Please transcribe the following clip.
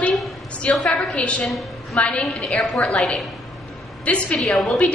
Steel fabrication, mining, and airport lighting. This video will be